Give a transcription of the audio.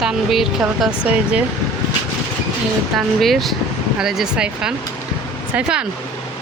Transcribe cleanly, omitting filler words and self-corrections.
তানবীর খেলতেছে, এই যে তানবীর আর এই যে সাইফান। সাইফান।